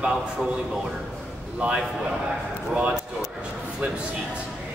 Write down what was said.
About trolling motor, Livewell, rod storage, flip seats.